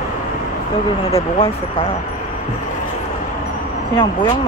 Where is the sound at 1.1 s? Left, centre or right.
Centre.